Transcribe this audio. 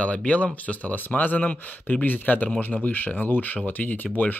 Белым, все стало смазанным. Приблизить кадр можно выше, лучше, вот видите, больше.